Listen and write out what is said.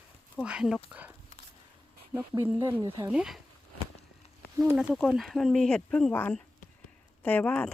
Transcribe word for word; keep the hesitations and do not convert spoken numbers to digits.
โอ้ยนก นกบินเล่นอยู่แถวนี้ นู่นนะทุกคนมันมีเห็ดผึ้งหวาน แต่ว่า